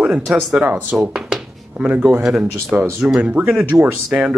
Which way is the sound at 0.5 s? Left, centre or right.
Centre.